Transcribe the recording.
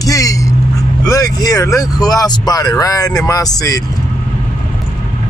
Key. Look here, look who I spotted riding in my city.